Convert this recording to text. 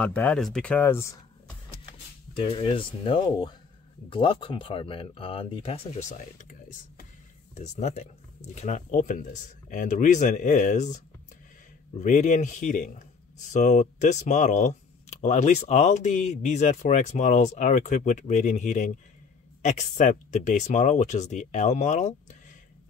Not bad is because there is no glove compartment on the passenger side, guys. There's nothing. You cannot open this. And the reason is radiant heating. So this model, well, at least all the bZ4X models are equipped with radiant heating except the base model, which is the L model.